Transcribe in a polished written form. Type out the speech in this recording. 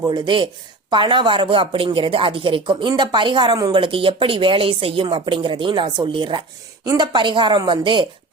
பொழுது பண வரவு அப்படிங்கிறது அதிகரிக்கும். இந்த பரிகாரம் உங்களுக்கு எப்படி வேலை செய்யும் அப்படிங்கிறதையும் நான் சொல்லிடுறேன். இந்த பரிகாரம் வந்து